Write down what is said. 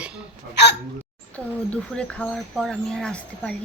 তো দুপুরে খাওয়ার পর আমি আর আসতে পারিনি।